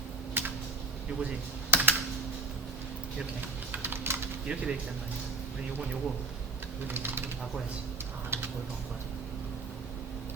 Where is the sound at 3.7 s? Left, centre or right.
Right.